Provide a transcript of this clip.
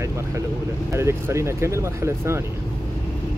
مرحلة أولى، أريدك تخليني أكمل مرحلة ثانية.